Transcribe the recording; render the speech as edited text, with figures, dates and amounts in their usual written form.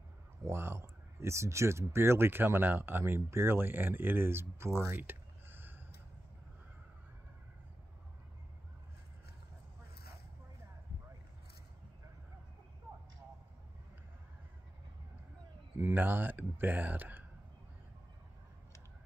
Wow. It's just barely coming out. I mean, barely, and it is bright. Not bad.